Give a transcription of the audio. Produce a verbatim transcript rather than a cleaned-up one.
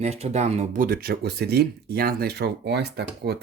Нещодавно, будучи у селі, я знайшов ось таку.